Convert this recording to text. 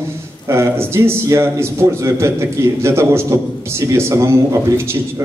Здесь я использую, опять-таки, для того, чтобы себе самому облегчить.